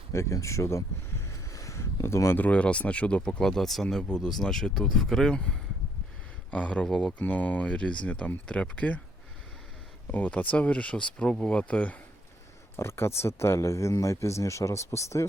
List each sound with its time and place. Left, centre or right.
0.1 s a sound: left
2.4 s speech: centre
10.1 s speech: centre
12.7 s speech: left